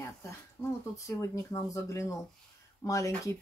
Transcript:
Ну вот тут сегодня к нам заглянул маленький.